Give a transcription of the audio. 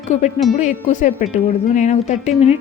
ఎక్కువ పెట్టినప్పుడు ఎక్కువసేపు పెట్టకూడదు. నేను ఒక 30 మినిట్స్.